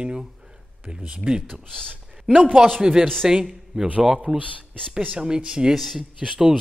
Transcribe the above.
Pelos Beatles. Não posso viver sem meus óculos, especialmente esse que estou